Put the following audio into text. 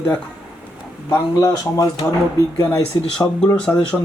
দেখো, বাংলা, সমাজ, ধর্ম, বিজ্ঞান, আইসিটি সবগুলোর সাজেশন।